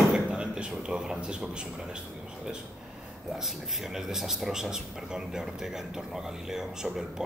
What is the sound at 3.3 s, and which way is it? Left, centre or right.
A man's voice, centre.